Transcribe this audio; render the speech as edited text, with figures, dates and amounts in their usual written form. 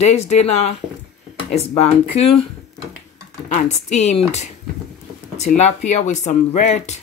Today's dinner is banku and steamed tilapia with some red